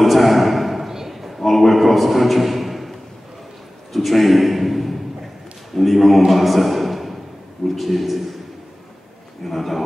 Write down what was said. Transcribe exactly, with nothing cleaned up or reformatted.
Time all the way across the country to train and leave her home by herself with kids and our dog.